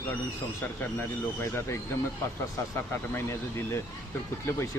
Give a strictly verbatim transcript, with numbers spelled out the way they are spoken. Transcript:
काढून संसार करणारे लोक आहेत. आता एकदमच पाच पाच सात सात आठ महिन्याचं दिलं तर कुठले पैसे?